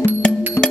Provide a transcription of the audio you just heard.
(no speech)